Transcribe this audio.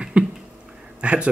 That's a